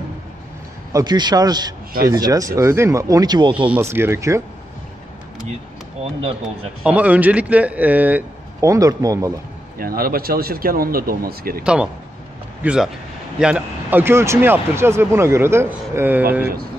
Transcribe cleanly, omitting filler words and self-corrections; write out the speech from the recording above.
Aküyü şarj edeceğiz. Yapacağız. Öyle değil mi? 12 volt olması gerekiyor. 14 olacak. Ama öncelikle 14 mü olmalı? Yani araba çalışırken 14 olması gerekiyor. Tamam. Güzel. Yani akü ölçümü yaptıracağız ve buna göre de Bakacağız.